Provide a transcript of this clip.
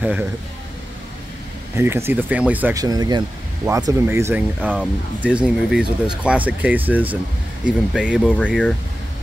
Here you can see the family section, and again, lots of amazing Disney movies with those classic cases, and even Babe over here.